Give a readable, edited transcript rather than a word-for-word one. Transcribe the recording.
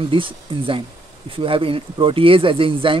This enzyme. If you have protease as an enzyme,